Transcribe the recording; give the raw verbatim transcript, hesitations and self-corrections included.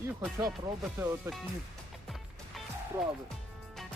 І хоча б робите отакі вправи.